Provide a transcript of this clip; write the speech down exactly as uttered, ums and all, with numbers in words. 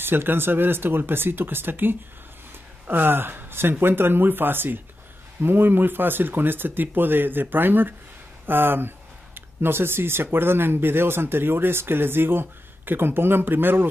Se alcanza a ver este golpecito que está aquí. Uh, se encuentran muy fácil, muy muy fácil con este tipo de, de primer. Uh, no sé si se acuerdan en videos anteriores que les digo que compongan primero los